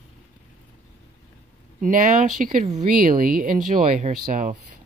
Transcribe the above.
Now she could really enjoy herself.